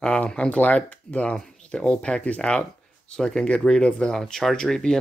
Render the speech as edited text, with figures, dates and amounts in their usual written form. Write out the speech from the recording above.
I'm glad the old pack is out so I can get rid of the Chargery